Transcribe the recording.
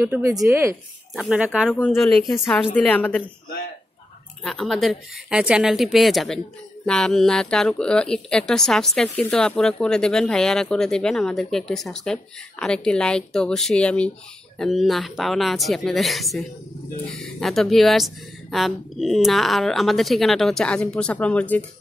ইউটিউবে যেয়ে আপনারা কারুকুঞ্জ লিখে সার্চ দিলে আমাদের আমাদের চ্যানেলটি পেয়ে যাবেন। না না কারো একটা সাবস্ক্রাইব কিন্তু আপুরা করে দেবেন, ভাইয়ারা করে দেবেন আমাদেরকে একটি সাবস্ক্রাইব আর একটি লাইক তো অবশ্যই আমি না পাওনা আছি আপনাদের কাছে। তো ভিউয়ার্স, না আর আমাদের ঠিকানাটা হচ্ছে আজিমপুর ছাপড়া মসজিদ।